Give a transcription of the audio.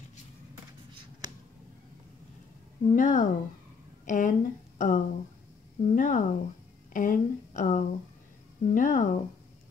No, N-O, no, N-O, no.